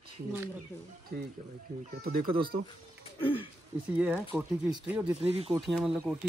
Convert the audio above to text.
नाम रखे हुए। ठीक है भाई, ठीक है। तो देखो दोस्तों, इसी ये है कोठी की हिस्ट्री, और जितनी भी कोठियाँ मतलब कोठी।